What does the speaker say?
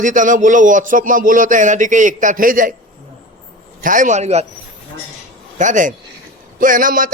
તમે બોલો, વોટ્સઅપમાં બોલો, તો એનાથી કંઈ એકતા થઈ જાય? થાય મારી વાત? ના થાય. તો એના માટે.